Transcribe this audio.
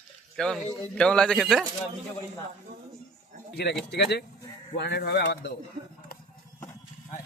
কেমন কেমন লাগছে খেতে? ঠিক রাখিস, ঠিক আছে? 200 হবে, আবার দেবো।